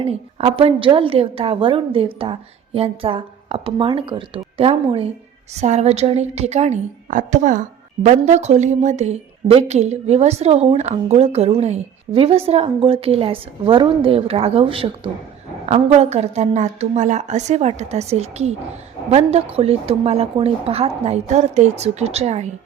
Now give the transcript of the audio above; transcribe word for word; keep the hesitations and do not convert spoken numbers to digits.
आपण जलदेवता, वरुण देवता यांचा अपमान करतो. त्यामुळे सार्वजनिक ठिकाणी अथवा बंद खोलीमध्ये देखील विवस्त्र होऊन आंघोळ करू नये. विवस्त्र आंघोळ केल्यास वरुण देव रागावू शकतो. आंघोळ करताना तुम्हाला असे वाटत असेल की बंद खोलीत तुम्हाला कोणी पाहत नाही, तर ते चुकीचे आहे.